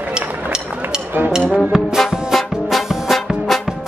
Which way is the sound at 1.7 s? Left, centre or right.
Centre.